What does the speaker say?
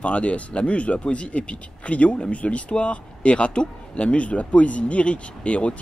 Enfin la déesse, la muse de la poésie épique. Clio, la muse de l'histoire. Erato, la muse de la poésie lyrique et érotique.